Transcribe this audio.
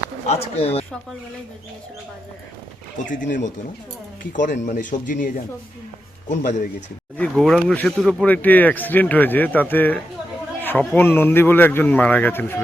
আজকে সকালবেলায় বেরিয়েছিল বাজারে। প্রতিদিনের মতো না? কি করেন, মানে সবজি নিয়ে যান? কোন বাজারে গেছেন? আজকে গৌরাঙ্গ সেতুর ওপর একটি অ্যাক্সিডেন্ট হয়েছে, তাতে স্বপন নন্দী বলে একজন মারা গেছেন।